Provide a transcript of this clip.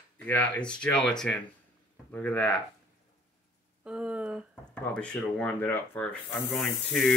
Yeah, it's gelatin. Look at that. Probably should have warmed it up first. I'm going to